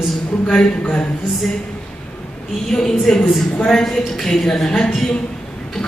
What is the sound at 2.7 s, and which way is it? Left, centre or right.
A woman's voice, centre.